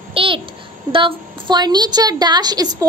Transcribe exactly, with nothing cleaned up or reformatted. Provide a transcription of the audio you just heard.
Eight, the furniture dash.